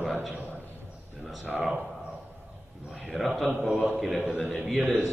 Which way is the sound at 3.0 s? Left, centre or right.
Centre.